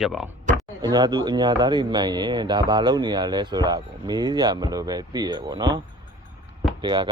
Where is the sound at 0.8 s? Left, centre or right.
Centre.